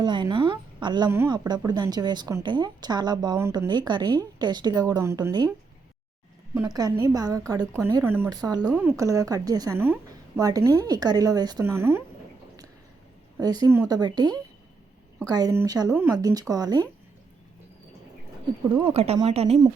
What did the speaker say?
అయినా అల్లము అప్పుడప్పుడు దంచి వేసుకుంటే చాలా బాగుంటుంది, కర్రీ టేస్టీగా కూడా ఉంటుంది. మునక్కాయల్ని బాగా కడుక్కొని 2-3 సార్లు ముక్కలుగా కట్ చేశాను. వాటిని ఈ కర్రీలో వేస్తున్నాను. వేసి మూత పెట్టి ఒక 5 నిమిషాలు మగ్గించుకోవాలి. ఇప్పుడు ఒక టమాటాని